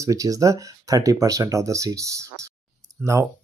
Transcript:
which is the 30% of the seats. Now,